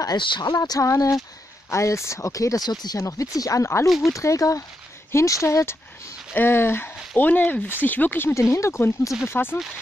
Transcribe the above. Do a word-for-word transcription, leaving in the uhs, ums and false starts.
Als Scharlatane, als, okay, das hört sich ja noch witzig an, Aluhutträger hinstellt, äh, ohne sich wirklich mit den Hintergründen zu befassen.